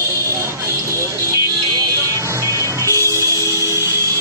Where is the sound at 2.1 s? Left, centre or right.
Right.